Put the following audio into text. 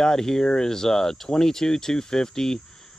Got here is 22 250.